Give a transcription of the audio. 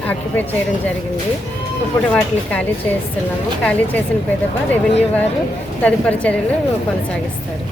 Occupy చేయడం జరిగింది. ఇప్పుడు వాటిని ఖాళీ చేస్తున్నాము. ఖాళీ చేసిన పిదప రెవెన్యూ వారు తదుపరి చర్యలు కొనసాగిస్తారు.